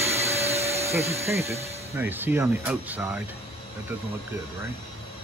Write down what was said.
So she's painted. Now you see on the outside, that doesn't look good, right?